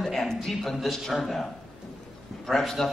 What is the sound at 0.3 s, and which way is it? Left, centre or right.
Speech, centre.